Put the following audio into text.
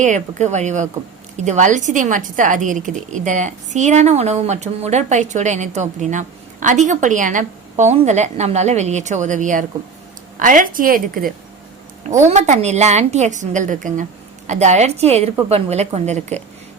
இழப்புக்கு வழிவகுக்கும். இது வளர்ச்சிதை மாற்றத்தை அதிகரிக்குது. இதை சீரான உணவு மற்றும் உடற்பயிற்சியோடு இணைத்தோம் அப்படின்னா அதிகப்படியான பவுன்களை நம்மளால வெளியேற்ற உதவியா இருக்கும். அழற்சியை எதிர்க்குது. ஓம தண்ணீர்ல ஆன்டி ஆக்சிடென்ட்கள் இருக்குங்க. அது அழற்சியை எதிர்ப்பு பண்புகளை கொண்டிருக்கு.